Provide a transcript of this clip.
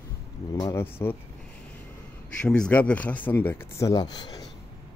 אבל מה לעשות? שמסגד בחסנבק צלף.